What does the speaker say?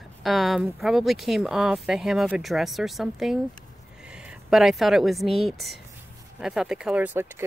Probably came off the hem of a dress or something, but I thought it was neat. I thought the colors looked good.